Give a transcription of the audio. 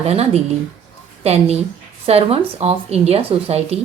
चालना दिली. त्यांनी servants of India society.